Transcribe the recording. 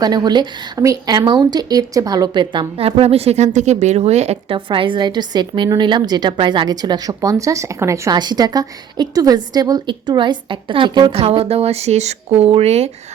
দোকানে হলে আমি অ্যামাউন্টে এর চেয়ে ভালো পেতাম। তারপর আমি সেখান থেকে বের হয়ে একটা ফ্রাইজ রাইটের সেট মেনু নিলাম, যেটা প্রাইস আগে ছিল 150, এখন 180 টাকা। একটু ভেজিটেবল, একটু রাইস, একটা তারপর খাওয়া দাওয়া শেষ করে।